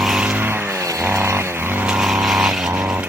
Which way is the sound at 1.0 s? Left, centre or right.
Right.